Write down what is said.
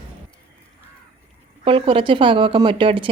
ഇപ്പോൾ കുറച്ച് ഭാഗമൊക്കെ മുറ്റമടിച്ച്.